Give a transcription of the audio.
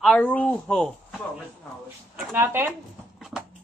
Arujo. Check natin.